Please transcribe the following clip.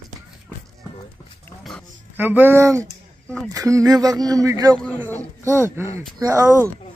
Ripengrang, chingni bakni video.